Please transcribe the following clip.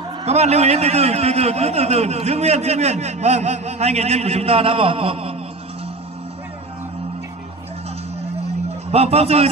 Các bạn lưu ý từ từ, từ từ, cứ từ từ, giữ nguyên, giữ nguyên. Vâng, hai nghệ nhân của chúng ta đã bỏ cuộc. Vâng, Pháp sư.